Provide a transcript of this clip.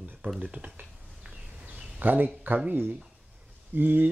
పండితుడికి. కానీ కవి ఈ